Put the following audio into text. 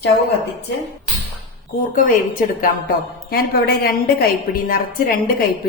Stove കത്തിച്ച് കൂർക്ക വേവിച്ചെടുക്കാം കേട്ടോ. ഞാനിപ്പോ ഇവിടെ 2 കൈപ്പിടി നിറച്ച് 2 കൈപ്പിടി.